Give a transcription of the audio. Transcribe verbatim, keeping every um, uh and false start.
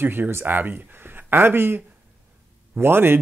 Here is Abby. Abby wanted